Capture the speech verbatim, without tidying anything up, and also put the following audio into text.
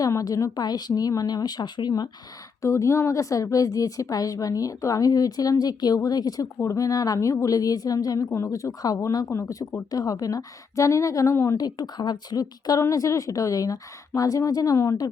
আমার জন্য পায়েস নিয়ে, মানে আমার শাশুড়ি মা, তো উনিও আমাকে সারপ্রাইজ দিয়েছে পায়েস বানিয়ে। তো আমি ভেবেছিলাম যে কেউ বোধহয় কিছু করবে না, আর আমিও বলে দিয়েছিলাম যে আমি কোনো কিছু খাবো না, কোনো কিছু করতে হবে না। জানি না কেন মনটা একটু খারাপ ছিল, কী কারণে ছিল সেটাও জানি না। মাঝে মাঝে না মনটা।